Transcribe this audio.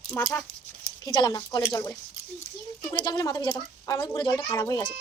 মাথা ভিজালাম না কলের জল বলে, পুকুরের জল হলে মাথা ভিজাতাম। আর আমাদের পুকুরের জলটা খারাপ হয়ে গেছে।